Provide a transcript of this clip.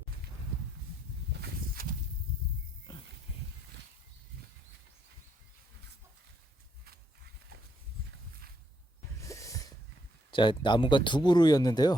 자, 나무가 두 그루였는데요.